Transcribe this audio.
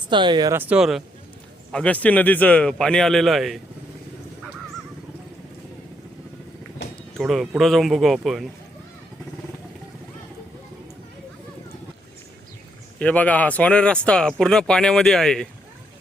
रस्ता आहे, या रस्त्यावर अगस्ती नदीचं पाणी आलेलं आहे. थोडं पुढं जाऊन बघू आपण. हे बघा, हा सोनेर रस्ता पूर्ण पाण्यामध्ये आहे.